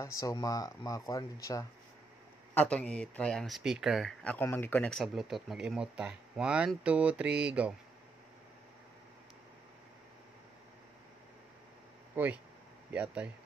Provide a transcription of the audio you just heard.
So makuan gid siya. Atong i-try ang speaker. Ako man gi-connect sa Bluetooth, mag-emote ta. 1 2 3 go. Uy, giatay.